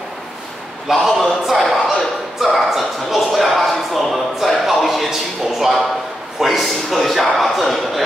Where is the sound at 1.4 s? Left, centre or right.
Centre.